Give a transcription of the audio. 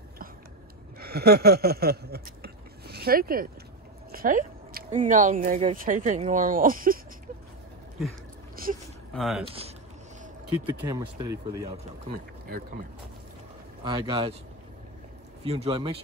Take it. Take? No, nigga, take it normal. Alright. Keep the camera steady for the outro. Come here, Eric, come here. Alright, guys. If you enjoy, make sure.